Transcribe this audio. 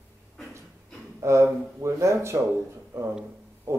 We're now told,